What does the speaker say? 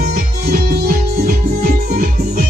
(no speech)